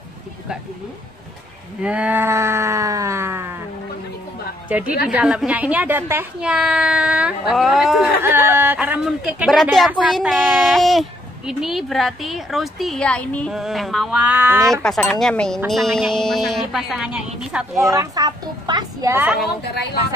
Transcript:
Dibuka dulu. Nah. Jadi di dalamnya ini ada tehnya. Oh. Karena mooncake kan ada berarti aku rasa ini. Teh. Ini berarti rose tea ya, ini teh mawar. Ini pasangannya sama ini. Pasangannya ini satu orang satu pas ya. Pasangan.